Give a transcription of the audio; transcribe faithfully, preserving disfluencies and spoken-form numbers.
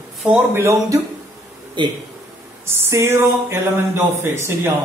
Four belong to A. Zero element of A ശരിയാണോ?